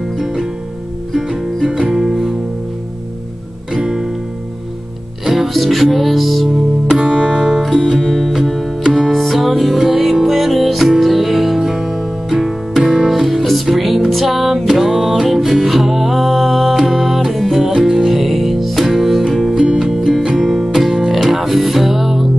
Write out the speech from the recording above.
It was crisp, sunny late winter's day, a springtime yawning hot in the haze, and I felt.